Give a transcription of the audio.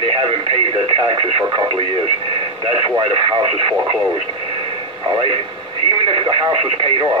They haven't paid their taxes for a couple of years. That's why the house is foreclosed. All right? Even if the house was paid off,